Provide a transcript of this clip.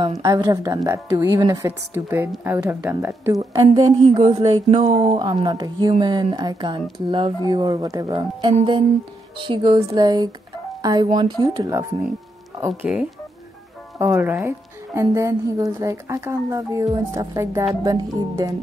I would have done that too, even if it's stupid, I would have done that too. And then he goes like, no, I'm not a human, I can't love you or whatever. And then she goes like, I want you to love me. Okay, all right. And then he goes like, I can't love you and stuff like that. But he then